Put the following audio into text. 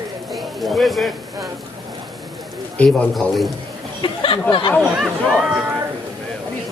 Who is it? Avon calling.